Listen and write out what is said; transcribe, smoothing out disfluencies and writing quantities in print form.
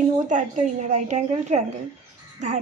We know that in a right angle triangle, the